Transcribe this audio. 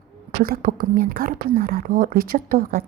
불닭볶음면 카르보나라로 리조또가.